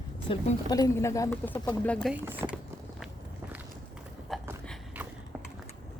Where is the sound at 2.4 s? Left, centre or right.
Centre.